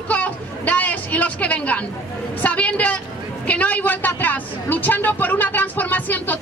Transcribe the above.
Daesh y los que vengan, sabiendo que no hay vuelta atrás, luchando por una transformación total.